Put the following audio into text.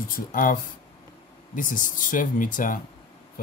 To have, this is 12 meter.